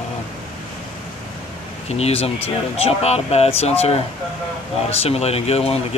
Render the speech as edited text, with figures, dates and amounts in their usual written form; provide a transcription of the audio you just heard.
You can use them to jump out a bad sensor, to simulate a good one, to get